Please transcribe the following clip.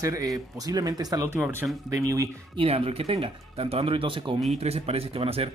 Ser posiblemente esta la última versión de MIUI y de Android que tenga. Tanto Android 12 como MIUI 13 parece que van a ser.